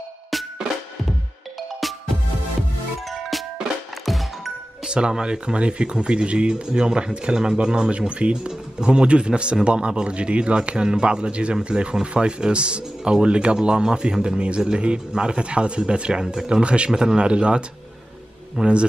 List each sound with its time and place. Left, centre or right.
0.3 s music: centre
3.1 s music: centre
4.8 s speech: right